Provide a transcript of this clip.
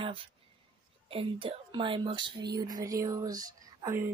And my most viewed video was, I mean,